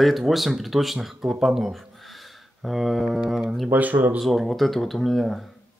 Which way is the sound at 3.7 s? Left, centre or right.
Right.